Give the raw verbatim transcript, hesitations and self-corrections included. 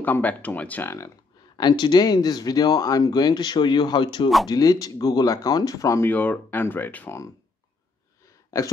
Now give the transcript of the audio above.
Welcome back to my channel. And today in this video I'm going to show you how to delete Google account from your Android phone. Actually,